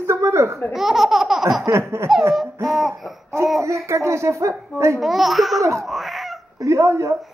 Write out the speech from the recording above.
Op mijn rug. Kijk eens even. Hey, zit op mijn rug. Ja, ja.